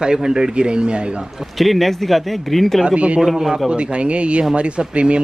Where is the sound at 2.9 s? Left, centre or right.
Right.